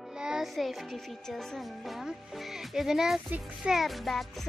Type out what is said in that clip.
എല്ലാ സേഫ്റ്റി ഫീച്ചേഴ്സും ഉണ്ട്. ഇതിന് 6 എയർ ബാഗ്സ്.